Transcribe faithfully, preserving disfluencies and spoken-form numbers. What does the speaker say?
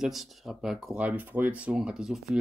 Habe bei Kohlrabi vorgezogen, hatte so viel.